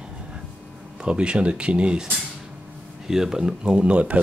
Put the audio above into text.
Palpation of the kidney is here, but no.